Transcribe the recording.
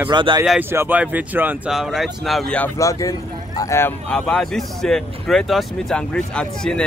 My brother, yeah, it's your boy Vitron. Right now we are vlogging about this creators meet and greet at Cine.